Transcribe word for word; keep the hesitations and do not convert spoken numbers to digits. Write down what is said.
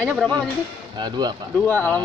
Hanya berapa Pak Titi? Uh, dua, Pak. Dua.